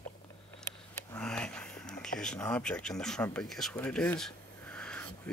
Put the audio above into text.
Right, here's an object in the front, but guess what it is? What do